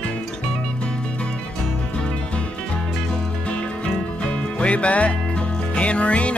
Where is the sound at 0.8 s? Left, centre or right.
Left.